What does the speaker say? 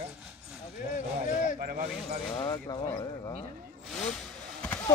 Pero va bien, va bien. Va clavado, va.